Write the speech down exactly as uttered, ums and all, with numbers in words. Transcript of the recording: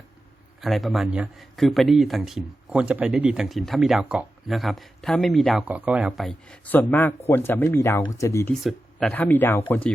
อะไรประมาณนี้คือไปได้ดีต่างถิ่น ควรจะไปได้ดีต่างถิ่น ถ้ามีดาวเกาะนะครับ ถ้าไม่มีดาวเกาะก็แล้วไป ส่วนมากควรจะไม่มีดาวจะดีที่สุด แต่ถ้ามีดาวควรจะอยู่